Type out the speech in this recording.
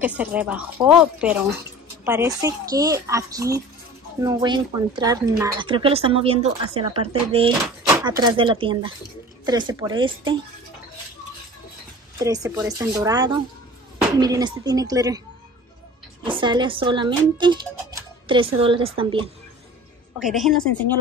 Que se rebajó, pero parece que aquí no voy a encontrar nada. Creo que lo están moviendo hacia la parte de atrás de la tienda. 13 por este. 13 por este en dorado. Y miren, este tiene glitter. Y sale a solamente 13 dólares también. Ok, déjenlos enseño.